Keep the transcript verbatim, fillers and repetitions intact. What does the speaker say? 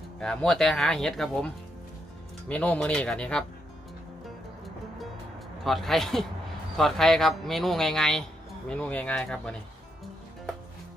ก็มัวแต่หาเห็ดครับผม เมนูมื้อนี้กันนี่ครับ ทอดไข่ ทอดไข่ครับ เมนูง่ายๆเมนูง่ายๆครับวันนี้